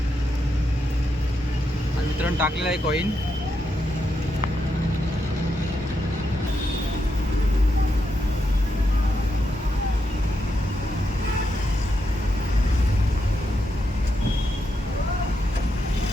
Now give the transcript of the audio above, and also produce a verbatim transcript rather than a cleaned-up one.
आणि मित्रांनो, टाकलेला आहे कॉईन.